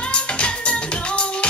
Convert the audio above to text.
And I know.